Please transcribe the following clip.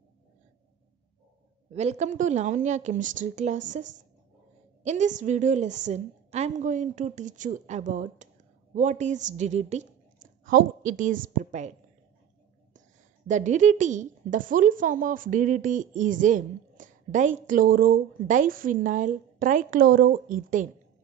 Welcome to Lavanya Chemistry classes. In this video lesson, I am going to teach you about what is DDT, how it is prepared. The DDT, the full form of DDT is a dichloro diphenyl trichloroethane.